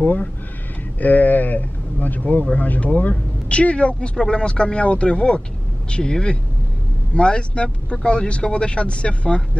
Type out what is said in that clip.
Rover, Land Rover, Range Rover. Tive alguns problemas com a minha outra Evoque? Tive. Mas não é por causa disso que eu vou deixar de ser fã.